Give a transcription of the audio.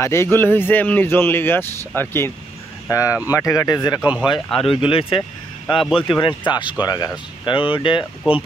আর এইগুলো হয়েছে এমনি জংলি ঘাস আর কি, মাঠে ঘাটে যেরকম হয়। আর ওইগুলো হচ্ছে বলতে পারেন চাষ করা ঘাস, কারণ ওইটা।